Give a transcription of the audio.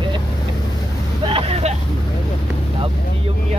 Cium.